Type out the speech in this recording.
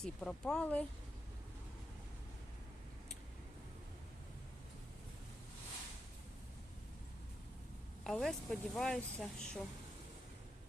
Всі пропали. Але сподіваюся, що